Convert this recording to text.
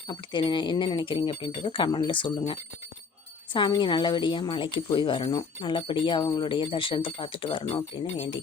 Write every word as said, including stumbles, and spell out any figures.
அப்படி தெரி என்ன நினைக்கிறீங்க அப்படின்றத கமெண்டில் சொல்லுங்கள். சாமிங்க நல்லபடியாக மலைக்கு போய் வரணும், நல்லபடியாக அவங்களுடைய தரிசனத்தை பார்த்துட்டு வரணும் அப்படின்னு வேண்டி.